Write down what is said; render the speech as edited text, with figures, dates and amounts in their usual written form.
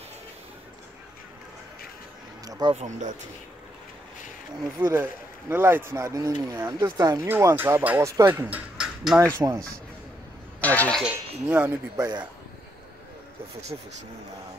Apart from that, I feel that ne light na ade ne nyinaa. This time new ones aba, wɔ spec no nice ones. A sɛ nyia no bi ba ya sɛ fix fix ne nyinaa.